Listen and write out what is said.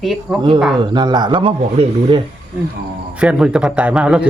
60 บาท เออ นั่นล่ะ แล้วมาบอกเลขดูเด้ อ๋อ แฟนผลิตภัณฑ์ตายมาแล้ว